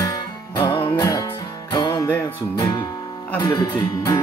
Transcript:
All night, come dance with me. I'm levitating you.